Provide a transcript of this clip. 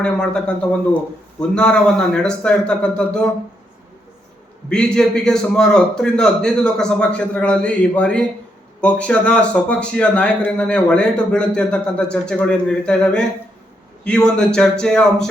ಮಾಡ್ತಕ್ಕಂಥ ಒಂದು ಹುನ್ನಾರವನ್ನ ನಡೆಸ್ತಾ ಇರ್ತಕ್ಕಂಥದ್ದು. ಬಿಜೆಪಿಗೆ ಸುಮಾರು 10ರಿಂದ 15 ಲೋಕಸಭಾ ಕ್ಷೇತ್ರಗಳಲ್ಲಿ ಈ ಬಾರಿ ಪಕ್ಷದ ಸ್ವಪಕ್ಷೀಯ ನಾಯಕರಿಂದನೇ ಒಳೇಟು ಬೀಳುತ್ತೆ ಅಂತಕ್ಕಂಥ ಚರ್ಚೆಗಳು ಏನು ನಡೀತಾ ಇದ್ದಾವೆ. ಈ ಒಂದು ಚರ್ಚೆಯ ಅಂಶ.